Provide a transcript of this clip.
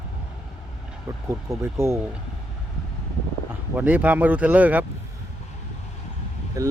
รถขุดโกเบโก้ วันนี้พามาดูเทรลเลอร์ครับ